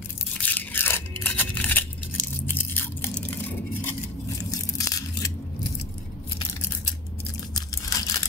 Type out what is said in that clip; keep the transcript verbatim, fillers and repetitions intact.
(no speech)